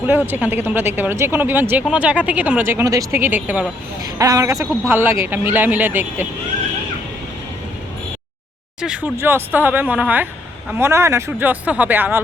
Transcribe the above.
হচ্ছে এখান থেকে তোমরা দেখতে পারো। যে কোনো বিমান যে কোনো জায়গা থেকে তোমরা যে কোনো দেশ থেকেই দেখতে পারো। আর আমার কাছে খুব ভালো লাগে এটা মিলায় মিলায় দেখতে। সূর্য অস্ত হবে মনে হয়, মনে হয় না সূর্য অস্ত হবে আর।